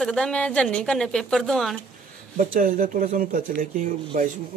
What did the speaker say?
सकदा, में जन्नी कन्नै पेपर दोआन। बच्चा जेह्ड़ा थुआढ़ा, सानूं पता चलेआ कि 22।